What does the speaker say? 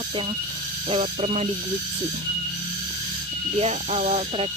Yang lewat Permadi Guci. Dia awal trek.